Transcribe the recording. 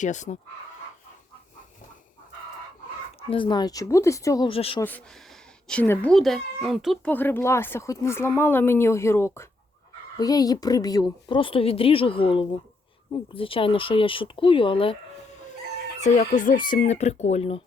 Чесно. Не знаю, чи буде з цього вже щось, чи не буде. Вон тут погреблася, хоч не зламала мені огірок. Бо я її приб'ю, просто відріжу голову. Ну, звичайно, що я шуткую, але це якось зовсім не прикольно.